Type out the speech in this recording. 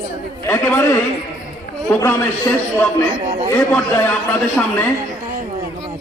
একেবারেই প্রোগ্রামের শেষ লগ্নে এ পর্যায়ে আপনাদের সামনে।